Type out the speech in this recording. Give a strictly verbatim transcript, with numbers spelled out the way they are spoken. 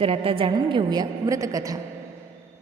तर आता जाणून घेऊया व्रतकथा.